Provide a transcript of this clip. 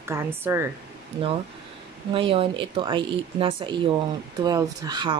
Cancer, no? Ngayon, ito ay nasa iyong 12th house.